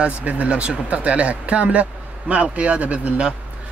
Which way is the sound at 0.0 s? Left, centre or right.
Right.